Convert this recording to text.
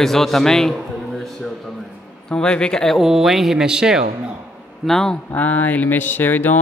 Coisou também? Ele mexeu também. Então vai ver que... O Henry mexeu? Não. Não? Ah, ele mexeu e deu.